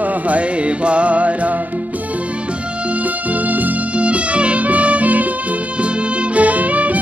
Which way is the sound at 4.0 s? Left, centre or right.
Right.